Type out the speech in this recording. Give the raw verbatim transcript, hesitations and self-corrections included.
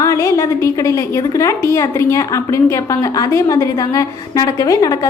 ஆளே இல்லாத டீ கடையில் எதுக்குடா டீ ஆத்துறீங்க அப்படின்னு கேட்பாங்க. அதே மாதிரி தாங்க நடக்கவே நடக்காத.